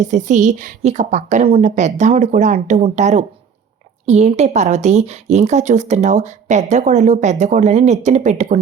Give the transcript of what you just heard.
ఇక పక్కన ఉన్న పెద్దావిడ కూడా అంటూ ఉంటారు, ఏంటే పార్వతి ఇంకా చూస్తున్నావు, పెద్ద కోడలు పెద్ద కోడలని నెత్తిన పెట్టుకున్నావు.